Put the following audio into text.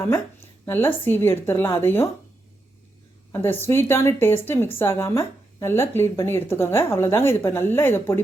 நல்லா சீவி எடுத்துடலாம். அதையும் அந்த ஸ்வீட்டான டேஸ்ட்டு மிக்ஸ் ஆகாமல் நல்லா க்ளீன் பண்ணி எடுத்துக்கோங்க. அவ்வளோதாங்க. இது இப்போ நல்லா இதை பொடி.